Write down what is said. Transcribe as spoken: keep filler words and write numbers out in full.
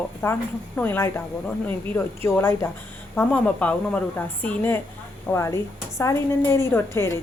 အသားနှွင်လိုက်တာပေါ့နော်နှွင်ပြီးတော့ကြော်လိုက်တာဘာမှမပါဘူးနော်မတို့ဒါဆီနဲ့ဟိုဟာလေးစားလေးနည်းနည်းလေးတော့ထည့်တယ်။